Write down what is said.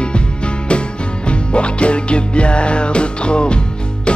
Boire quelques bières de trop.